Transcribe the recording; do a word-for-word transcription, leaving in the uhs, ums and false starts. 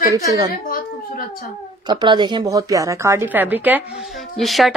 करीब से बहुत खूबसूरत अच्छा कपड़ा देखें, बहुत प्यारा है, खादी फैब्रिक है। ये शर्ट।